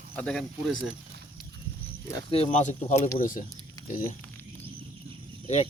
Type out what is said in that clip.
আর দেখেন পড়েছে আজকে মাছ একটু ভালোই পড়েছে। এই যে এক।